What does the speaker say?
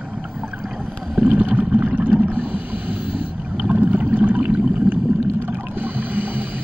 (no speech)